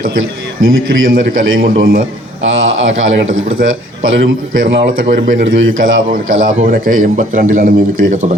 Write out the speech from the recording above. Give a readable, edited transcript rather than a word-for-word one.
Mimicry എന്നൊരു കലയും കൊണ്ടുവന്ന് ആ കാലഘട്ടത്തിൽ ഇവിടുത്തെ പലരും എറണാകുളത്തൊക്കെ വരുമ്പോൾ എന്റെ അടുത്ത് കലാഭവനൊക്കെ 82-ലാണ് മിമിക്രിയൊക്കെ തുടങ്ങുന്നത്.